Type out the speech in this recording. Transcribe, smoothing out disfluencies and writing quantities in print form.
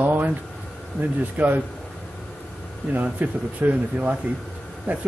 Bind, and then just go, you know, a fifth of a turn if you're lucky. That's